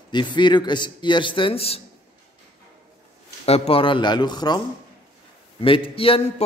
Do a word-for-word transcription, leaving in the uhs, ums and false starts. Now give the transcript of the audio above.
Die vierhoek is eerstens 'n parallelogram met een.